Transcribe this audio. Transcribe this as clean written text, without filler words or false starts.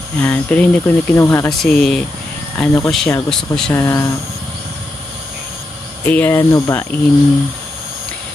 Yan. Pero hindi ko na kinuha kasi ano ko siya, gusto ko siya, eh, ano ba, in.